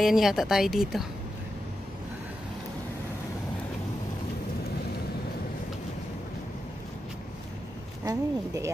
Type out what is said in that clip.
Ayan yata tayo dito. Ay, hindi.